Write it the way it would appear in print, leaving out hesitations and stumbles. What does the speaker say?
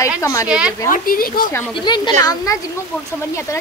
Like कमा रही होगी। और दीदी को जिनमें इनका नाम ना जिनको समझ नहीं आता ना।